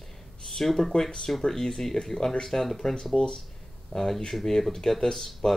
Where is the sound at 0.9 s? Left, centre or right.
Centre.